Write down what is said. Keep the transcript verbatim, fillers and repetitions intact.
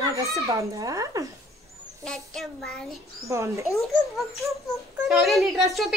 Dress బాగుందా? బాగుంది. నీ డ్రెస్ చూపి.